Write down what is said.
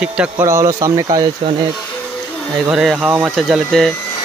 ঠিকঠাক করা হলো, সামনে কাজ হচ্ছে অনেক। এই ঘরে হাওয়া মাছের জালেতে।